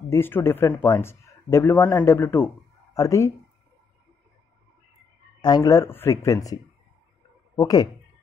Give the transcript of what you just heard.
These two different points W1 and W2 are the angular frequency. Okay.